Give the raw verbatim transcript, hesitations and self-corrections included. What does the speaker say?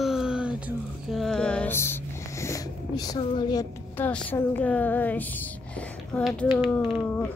Aduh guys, bisa ngelihat petasan guys. Aduh.